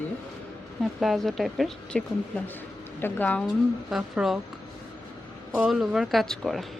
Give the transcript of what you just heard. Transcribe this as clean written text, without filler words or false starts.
হ্যাঁ, প্লাজো টাইপের, চিকন প্লাজো। এটা গাউন বা frock, all over কাজ করা।